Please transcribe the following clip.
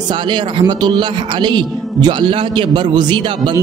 सालेह रहमतुल्लाह अलैह जो अल्लाह के बरगुज़ीदा।